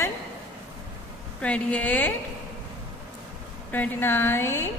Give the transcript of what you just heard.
28, 29.